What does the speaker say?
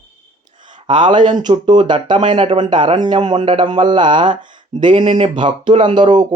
ఆలయం చుట్టూ దట్టమైనటువంటి అరణ్యం ఉండడం వల్ల దీనిని భక్తులందరూ.